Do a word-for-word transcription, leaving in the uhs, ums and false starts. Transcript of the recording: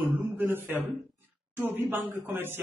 Lu mu gën a faible, taux bi banque commerciale.